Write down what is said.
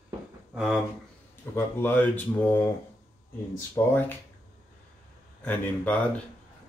I've got loads more in spike and in bud.